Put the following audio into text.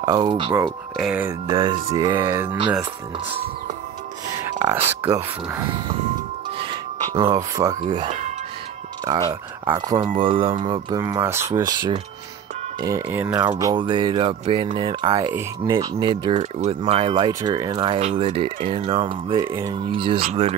Oh, bro, ass dusty ass nothings. I scuff 'em. Motherfucker. I crumble them up in my swisher. And I roll it up and then I knit her with my lighter and I lit it and I'm lit and you just litter.